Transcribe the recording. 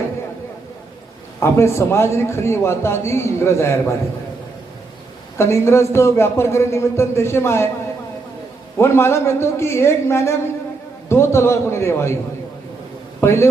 आपणे समाजरी खरी वात आदी इंग्रज आयेर बादे। कारण इंग्रज तो व्यापार करे निमित्त देशेम आये। वोन मालम वेतो की एक म्यानेम दो तलवार कोनी रेवाळी। पहिले।